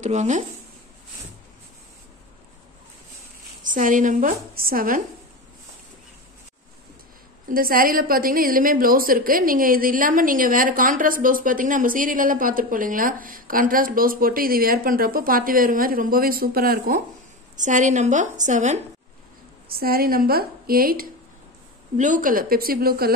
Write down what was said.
கொடுத்துருவாங்க. Saree number 7. இந்த சாரியில் பார்த்தீங்கன்னா இதுலையுமே ப்ளவுஸ் இருக்குது. நீங்கள் இது இல்லாமல் நீங்கள் வேறு கான்ட்ராஸ்ட் ப்ளவுஸ் பார்த்தீங்கன்னா நம்ம சீரியலெல்லாம் பார்த்துருப்போம் இல்லைங்களா, கான்ட்ராஸ்ட் ப்ளவுஸ் போட்டு இது வேர் பண்ணுறப்போ பார்ட்டி வேர் மாதிரி ரொம்பவே சூப்பராக இருக்கும். Saree number 7. Saree number 8, blue colour, Pepsi blue colour.